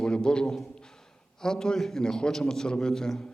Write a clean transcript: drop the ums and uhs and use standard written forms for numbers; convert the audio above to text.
Волю Божу, а то й і не хочемо це робити.